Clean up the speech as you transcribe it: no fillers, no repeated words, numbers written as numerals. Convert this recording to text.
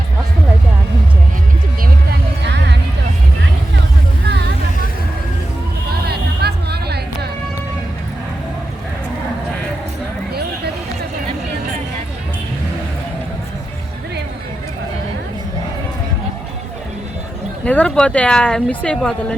వస్తుంది అయితే ఆడ నుంచే. నిద్రపోతే మిస్ అయిపోతా.